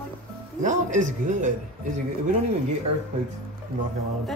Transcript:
No, it's good. It's good. We don't even get earthquakes in North Carolina.